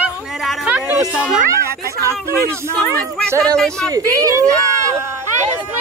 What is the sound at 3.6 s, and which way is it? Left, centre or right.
Speech, centre.